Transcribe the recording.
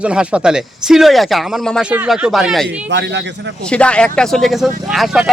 হাসপাতালে ছিল একা, আমার মামা শ্বশুর কেউ বাড়ি নাই, সেটা একটা চলে গেছে হাসপাতাল।